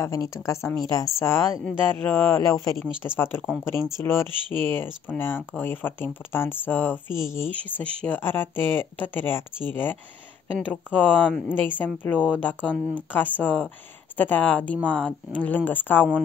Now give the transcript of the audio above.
A venit în casa mireasa, dar le-a oferit niște sfaturi concurenților și spunea că e foarte important să fie ei și să-și arate toate reacțiile, pentru că, de exemplu, dacă în casă stătea Dima lângă scaun,